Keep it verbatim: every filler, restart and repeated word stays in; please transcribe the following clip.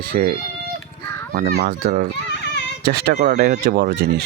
এসে মানে মাছ ধরার চেষ্টা করাটাই হচ্ছে বড় জিনিস।